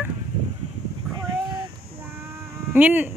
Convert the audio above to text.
Ngin.